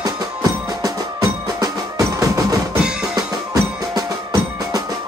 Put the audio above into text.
(no speech)